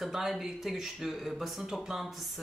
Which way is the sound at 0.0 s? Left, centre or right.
Centre.